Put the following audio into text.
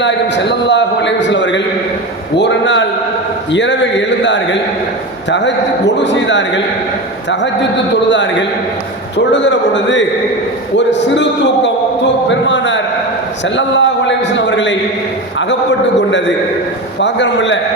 நாயகம் ஸல்லல்லாஹு அலைஹி வஸல்லம் அவர்கள் ஒரு நாள் இரவில் எழுந்தார்கள், தஹஜ்ஜுத் ஒழு செய்தார்கள், தஹஜ்ஜுத் தொழுதார்கள். தொழுகிற பொழுது ஒரு சிறு தூக்கம் பெருமானார் ஸல்லல்லாஹு அலைஹி வஸல்லம் அவர்களை அகப்பட்டு கொண்டது. பார்க்கிறோம்ல.